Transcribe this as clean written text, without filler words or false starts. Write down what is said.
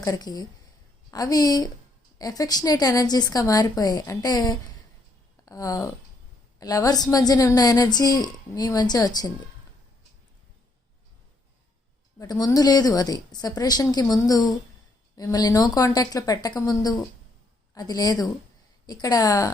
ఒకరికి అవి ఎఫెక్షనేట్ ఎనర్జీస్గా మారిపోయాయి. అంటే లవర్స్ మధ్యన ఉన్న ఎనర్జీ మీ మధ్య వచ్చింది, బట్ ముందు లేదు అది. సెపరేషన్కి ముందు, మిమ్మల్ని నో కాంటాక్ట్లో పెట్టకముందు అది లేదు. ఇక్కడ.